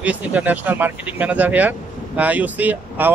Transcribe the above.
International marketing manager here. You see our